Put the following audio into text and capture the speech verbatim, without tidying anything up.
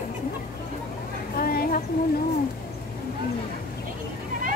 Ay, hak mo no.